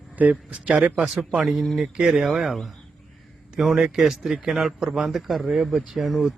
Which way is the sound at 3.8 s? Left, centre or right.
Centre.